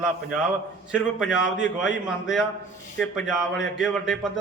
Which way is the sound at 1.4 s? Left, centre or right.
Left.